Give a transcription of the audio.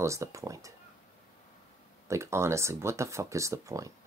Is the point? Like, honestly, what the fuck is the point?